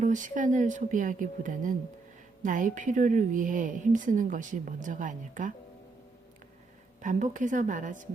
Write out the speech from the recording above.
시간을 소비하기보다는 나의 필요를 위해 힘쓰는 것이 먼저가 아닐까? 반복해서 말하지만.